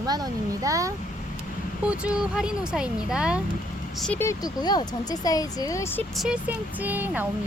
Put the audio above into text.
5만원입니다. 호주 화리노사입니다. 11두고요. 전체 사이즈 17cm 나옵니다.